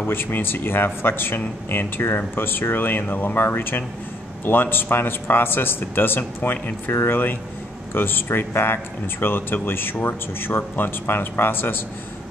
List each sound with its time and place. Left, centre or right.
0.0 s speech: left